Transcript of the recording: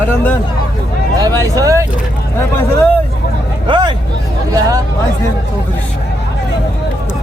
দেন। পাইছেন 34।